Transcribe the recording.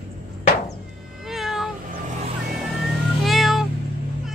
Meow. Meow.